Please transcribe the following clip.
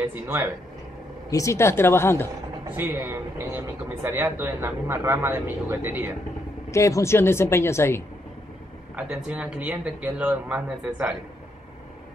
19. ¿Y si estás trabajando? Sí, en mi comisariato, en la misma rama de mi juguetería. ¿Qué función desempeñas ahí? Atención al cliente, que es lo más necesario.